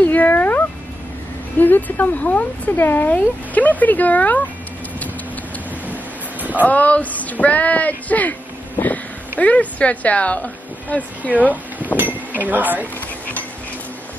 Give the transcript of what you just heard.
Girl, you get to come home today. Come here, pretty girl. Oh, stretch. Look at her stretch out. That was cute. Look at this.